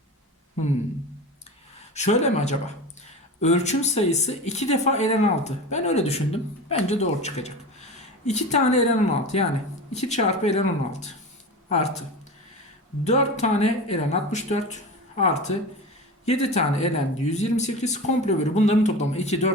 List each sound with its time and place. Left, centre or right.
2.0 s speech: centre
13.1 s speech: centre